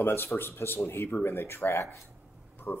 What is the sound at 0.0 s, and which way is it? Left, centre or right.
A man's voice, left.